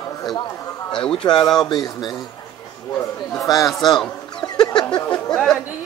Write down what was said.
Hey, we tried our best, man. What? To find something. I know, right?